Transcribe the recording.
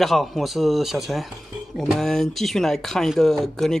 大家好，我是小陈，我们继续来看一个格力。